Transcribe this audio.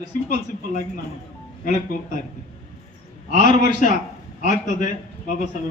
Simple simple ಆಗಿ ನಾನು ಹೇಳಕ್ ಹೋಗ್ತಾ ಇರ್ತೇನೆ. 6 ವರ್ಷ ಆಗ್ತದೆ ಬಾಬಾ ಸಾಹೇಬ್.